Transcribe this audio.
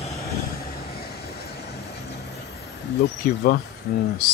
Lokivan, um